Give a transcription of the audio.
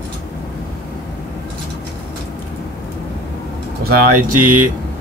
我晒 IG。